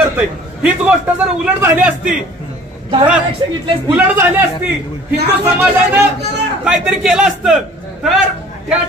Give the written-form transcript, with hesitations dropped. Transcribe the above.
करतोय. हीच गोष्ट जर उलट झाली असती, उलट झाली असती, हिंदू समाजानं काहीतरी केलं असतं तर त्या.